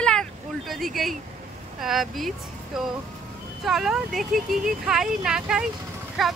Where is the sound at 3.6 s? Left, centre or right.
Centre.